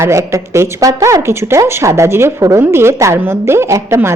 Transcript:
আর একটা তেজপাতা আর কিছুটা সাদা জিরে ফোড়ন দিয়ে তার মধ্যে একটা।